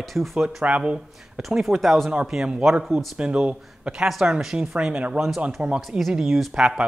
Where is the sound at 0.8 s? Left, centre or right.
Right.